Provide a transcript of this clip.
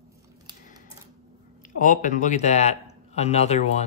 Oh, and look at that, another one.